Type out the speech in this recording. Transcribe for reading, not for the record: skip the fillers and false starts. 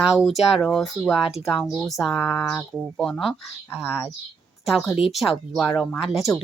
ဒါကိုကြတော့စူဟာဒီကောင်ကိုဇာကိုပေါ့နော်အာတောက်ကလေးဖြောက်ပြီးသွားတော့မှလက်ချုပ်။